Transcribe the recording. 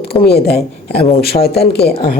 কমিয়ে দেয় এবং শয়তানকে।